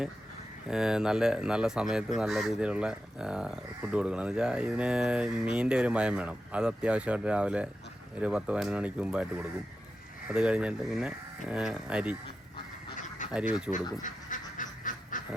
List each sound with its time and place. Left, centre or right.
0.7 s speech: centre
13.7 s speech: centre
14.0 s duck: left